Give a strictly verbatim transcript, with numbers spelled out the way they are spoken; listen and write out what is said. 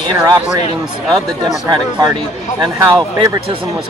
Inner operatings of the Democratic Party and how favoritism was.